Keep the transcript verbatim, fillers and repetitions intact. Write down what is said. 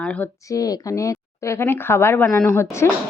আর হচ্ছে এখানে তো এখানে খাবার বানানো হচ্ছে।